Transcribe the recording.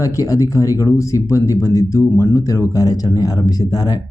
ಇಲಾಖೆ ಅಧಿಕಾರಿಗಳು, ಸಿಬ್ಬಂದಿ ಬಂದಿದ್ದು ಮಣ್ಣು ತೆರವು ಕಾರ್ಯಾಚರಣೆ ಆರಂಭಿಸಿದ್ದಾರೆ.